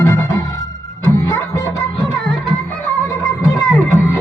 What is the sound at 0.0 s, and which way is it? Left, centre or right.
Music, left.